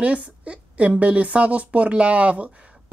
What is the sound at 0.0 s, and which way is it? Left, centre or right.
A woman's voice, right.